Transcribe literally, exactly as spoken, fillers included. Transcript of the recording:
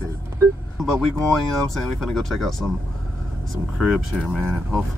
But we going, you know what I'm saying? We finna go check out some some cribs here, man. And hopefully.